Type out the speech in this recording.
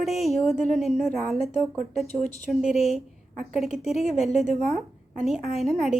యూదులు నిన్ను రాళ్లతో కొట్ట చూచుచుండిరే, అక్కడికి తిరిగి వెళ్ళుదువా అని ఆయనను అడిగాడు.